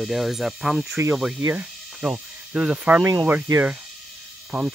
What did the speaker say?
There is a palm tree over here. No, there is a farming over here. Palm.